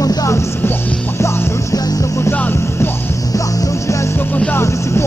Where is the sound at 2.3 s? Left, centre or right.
Left.